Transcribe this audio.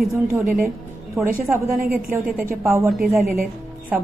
भिजून ठेवलेले थोडेसे साबुदाणे घेतले होते, त्याचे पाववाटी झालेले आहेत.